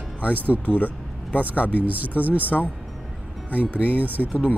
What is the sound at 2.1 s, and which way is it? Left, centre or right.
Speech, right.